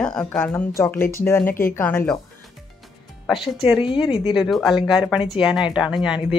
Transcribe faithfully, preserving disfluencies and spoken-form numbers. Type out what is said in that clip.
കാരണം ചോക്ലേറ്റിന്റെ തന്നെ കേക്കാണല്ലോ. പക്ഷെ ചെറിയ രീതിയിലൊരു അലങ്കാരപ്പണി ചെയ്യാനായിട്ടാണ് ഞാനിത്.